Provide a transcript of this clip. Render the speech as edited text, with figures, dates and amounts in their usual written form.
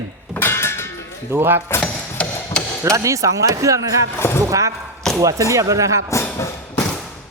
ดูครับ ล็อตนี้ 200 เครื่องนะครับ ลูกค้าอวดซะเรียบแล้วนะครับ